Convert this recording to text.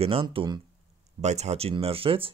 Գնան տուն, բայց Հաճին մերժեց։